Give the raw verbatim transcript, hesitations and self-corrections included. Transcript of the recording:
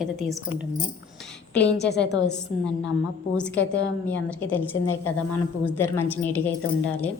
అయితే తీసుకుంటుంది. క్లీన్ చేసి అయితే వస్తుందండి అమ్మ. పూజకైతే మీ అందరికీ తెలిసిందే కదా, మన పూజ దగ్గర మంచి నీట్గా అయితే ఉండాలి.